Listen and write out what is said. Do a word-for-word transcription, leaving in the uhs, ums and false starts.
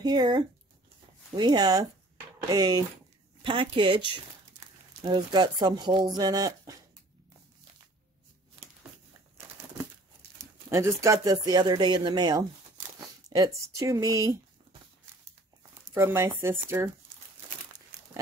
Here we have a package. It's got some holes in it. I just got this the other day in the mail. It's to me from my sister.